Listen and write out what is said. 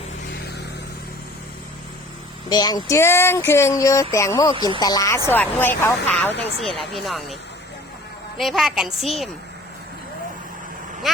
แดงเจื้องคืองอยู่แตงโมกินตะลาสอดหน่วยขาวๆจังซี่ล่ะพี่น้องนี่ เลยพากันซีม